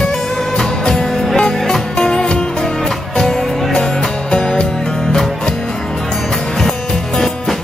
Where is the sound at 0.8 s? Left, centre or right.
Centre.